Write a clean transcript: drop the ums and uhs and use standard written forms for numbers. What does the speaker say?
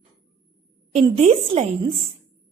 In these lines,